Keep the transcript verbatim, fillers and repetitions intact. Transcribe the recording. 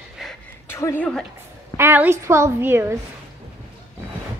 twenty likes. And at least twelve views.